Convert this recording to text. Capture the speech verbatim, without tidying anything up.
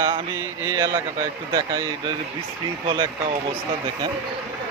আমি এই এলাকাটা একটু দেখাই, এটা বিশৃঙ্খল একটা অবস্থা দেখেন।